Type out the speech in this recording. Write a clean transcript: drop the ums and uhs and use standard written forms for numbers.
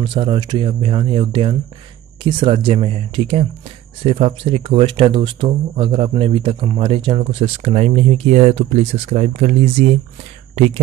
सा राष्ट्रीय अभयारण्य या उद्यान किस राज्य में है, ठीक है। सिर्फ आपसे रिक्वेस्ट है दोस्तों, अगर आपने अभी तक हमारे चैनल को सब्सक्राइब नहीं किया है तो प्लीज़ सब्सक्राइब कर लीजिए, ठीक है।